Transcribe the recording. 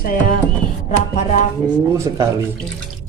Saya raba-raba. Sekali.